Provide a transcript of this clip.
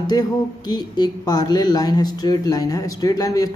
जानते हो कि एक पैरेलल लाइन है, स्ट्रेट लाइन है। स्ट्रेट लाइन पे।